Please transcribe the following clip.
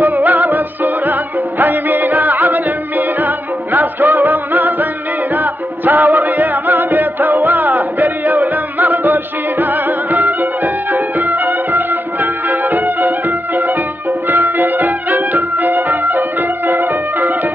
الله والسورة هيمينا عمل مينا ناس كولا ونازنينا چاوەڕێ ما بێتەوە بەریە و لە مەڕگۆشینە.